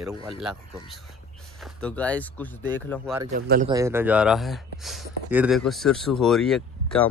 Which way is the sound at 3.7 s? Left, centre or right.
Centre.